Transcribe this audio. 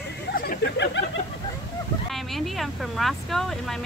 I'm Andy. I'm from Roscoe, and my